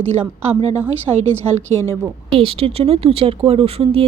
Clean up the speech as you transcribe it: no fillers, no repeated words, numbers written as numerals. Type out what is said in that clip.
দিলাম, আমরা না হয় সাইডে ঝাল খেয়ে নেব। টেস্টের জন্য 2-4 কোয়া রসুন দিয়ে।